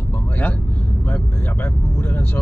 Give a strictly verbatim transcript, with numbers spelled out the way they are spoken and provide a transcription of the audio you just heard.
Man. Maar, Ja? ik, maar ja, mijn moeder en zo.